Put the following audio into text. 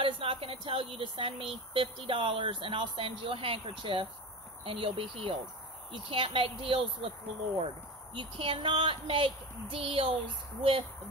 Is not going to tell you to send me $50 and I'll send you a handkerchief and you'll be healed. You can't make deals with the Lord. You cannot make deals with